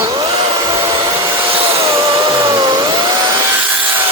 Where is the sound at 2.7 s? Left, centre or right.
Right.